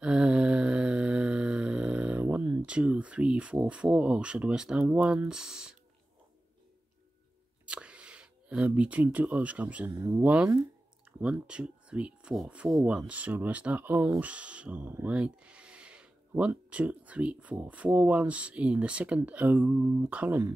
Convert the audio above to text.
1, 2, 3, 4, 4 O's, so the rest are ones. Between two O's comes in 1. 1, 2, 3, 4, 4 ones, so the rest are O's. All right. 1, 2, 3, 4, 4 ones in the second O column.